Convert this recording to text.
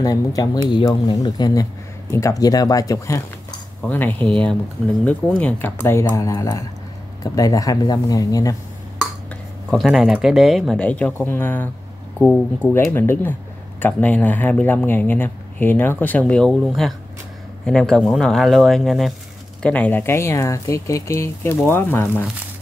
Anh em muốn châm cái gì vô này cũng được nha anh em. Hiện cặp gì ra 30 ha. Còn cái này thì một lần nước uống nha, cặp đây là cặp đây là 25 ngàn nha anh em. Còn cái này là cái đế mà để cho con cu gáy mình đứng. Cặp này là 25 ngàn nha anh em. Thì nó có sơn BU luôn ha. Anh em cần mẫu nào alo em nha anh em. Cái này là cái bó mà.